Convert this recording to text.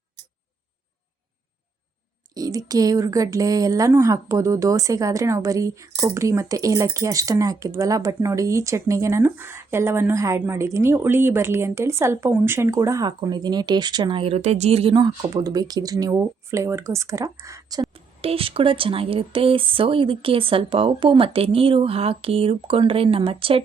ಇದಕ್ಕೆ ಹುರ್ಗಡ್ಲೆ ಎಲ್ಲನೂ ಹಾಕ್ಬೋದು. ದೋಸೆಗಾದರೆ ನಾವು ಬರೀ ಕೊಬ್ಬರಿ ಮತ್ತು ಏಲಕ್ಕಿ ಅಷ್ಟನ್ನೇ ಹಾಕಿದ್ವಲ್ಲ, ಬಟ್ ನೋಡಿ ಈ ಚಟ್ನಿಗೆ ನಾನು ಎಲ್ಲವನ್ನು ಆ್ಯಡ್ ಮಾಡಿದ್ದೀನಿ. ಹುಳಿ ಬರಲಿ ಅಂತೇಳಿ ಸ್ವಲ್ಪ ಹುಣ್ಸೆಹಣ್ಣು ಕೂಡ ಹಾಕ್ಕೊಂಡಿದ್ದೀನಿ, ಟೇಸ್ಟ್ ಚೆನ್ನಾಗಿರುತ್ತೆ. ಜೀರಿಗೆನೂ ಹಾಕ್ಕೋಬೋದು ಬೇಕಿದ್ರೆ ನೀವು ಫ್ಲೇವರ್ಗೋಸ್ಕರ, ಟೇಸ್ಟ್ ಕೂಡ ಚೆನ್ನಾಗಿರುತ್ತೆ. ಸೊ ಇದಕ್ಕೆ ಸ್ವಲ್ಪ ಉಪ್ಪು ಮತ್ತು ನೀರು ಹಾಕಿ ರುಬ್ಕೊಂಡ್ರೆ ನಮ್ಮ ಚಟ್ನಿ.